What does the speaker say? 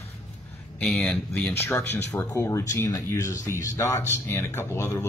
And the instructions for a cool routine that uses these dots and a couple other little